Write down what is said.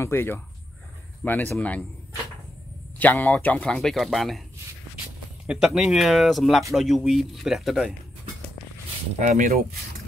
ពេកហ៎បាទនេះសំណាញ់ចាំងមកចំខ្លាំងពេកក៏អត់បានដែរហើយទឹកនេះវាសម្លាប់ដល់ UV ព្រះអាទិត្យហើយមេរោគ។